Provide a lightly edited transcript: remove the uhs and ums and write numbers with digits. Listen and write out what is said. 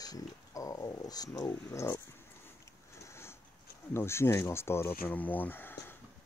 She all snowed up. I know she ain't gonna start up in the morning.